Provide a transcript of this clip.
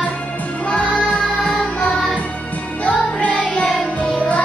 Мама, добрая, милая.